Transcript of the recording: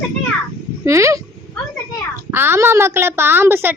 ம், ஆமா மக்களை, பாம்பு சட்டை.